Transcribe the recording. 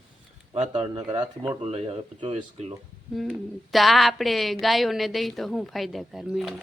વાતાવરણ નકર આથી મોટું લઈ આવે 24 કિલો. તો આ આપણે ગાયોને દઈ તો શું ફાયદાકાર મીણું?